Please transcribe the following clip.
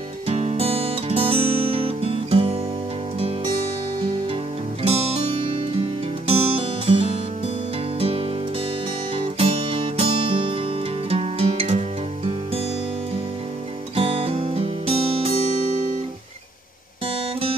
(no speech)